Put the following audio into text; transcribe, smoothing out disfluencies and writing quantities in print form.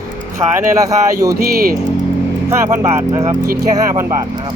ขายในราคาอยู่ที่ 5,000 บาทนะครับ คิดแค่ 5,000 บาทนะครับ